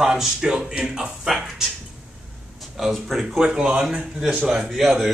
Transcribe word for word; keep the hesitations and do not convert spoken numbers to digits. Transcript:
Still in effect. That was a pretty quick one, just like the others.